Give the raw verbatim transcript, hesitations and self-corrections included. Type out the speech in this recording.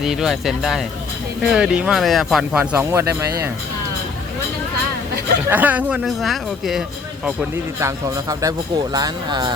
ดีด้วยเซ็นได้ เออดีมากเลยอ่ะผ่อนผ่อนสองงวดได้ไหมเนี่ย วันหนึ่งจ้า งวดหนึ่งซะโอเค ขอบคุณที่ติดตามชมนะครับ ไดฟุกุร้านอ่า